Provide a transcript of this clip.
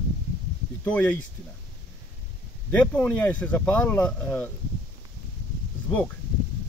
I to je istina. Deponija je se zapalila zbog